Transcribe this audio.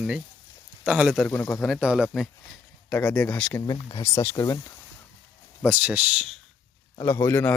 নেই, তাহলে তার কোনো কথা নেই। তাহলে আপনি টাকা দিয়ে ঘাস কিনবেন, ঘাস চাষ করবেন, বাস শেষ। আল্লাহ হইল না।